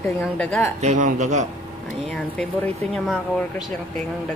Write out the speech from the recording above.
Tengang daga. Tengang daga. Ayan, favorito niya mga ka-workers yung tengang daga.